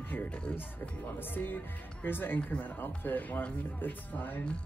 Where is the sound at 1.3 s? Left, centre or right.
Left.